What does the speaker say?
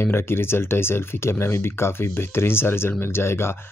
Camera की result है, selfie camera में भी काफ़ी बेहतरीन सा रिजल्ट मिल जाएगा।